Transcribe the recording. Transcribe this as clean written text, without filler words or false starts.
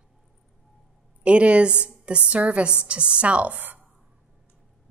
It is the service to self.